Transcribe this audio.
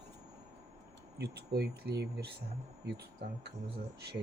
YouTube'a yükleyebilirsem YouTube'dan kırmızı şey.